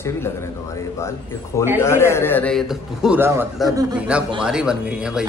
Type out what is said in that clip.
अच्छे भी लग रहे हैं तुम्हारे ये बाल, ये खोल के, अरे अरे अरे ये तो पूरा मतलब मीना कुमारी बन गई है भाई।